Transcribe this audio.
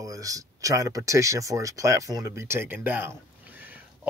Was trying to petition for his platform to be taken down.